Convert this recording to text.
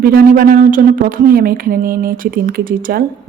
বিরিয়ানি বানানোর জন্য প্রথমেই আমি এখানে নিয়ে নিয়েছি 3 কেজি চাল।